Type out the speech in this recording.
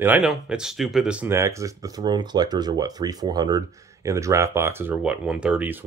And I know it's stupid, this and that, because the Throne collectors are what, 300, 400, and the draft boxes are what, 130s,